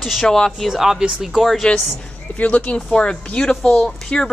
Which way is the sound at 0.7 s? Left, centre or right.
Centre.